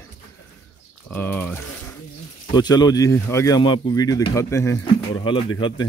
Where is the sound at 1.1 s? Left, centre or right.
Centre.